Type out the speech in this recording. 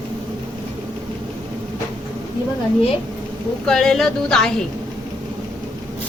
हे बघा, हे उकळलेलं दूध आहे.